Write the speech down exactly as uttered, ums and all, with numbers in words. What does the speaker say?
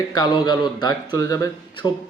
কালো কালো দাগ চলে যাবে, ছোপ।